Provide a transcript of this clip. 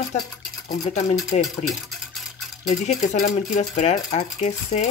Está completamente fría. Les dije que solamente iba a esperar a que se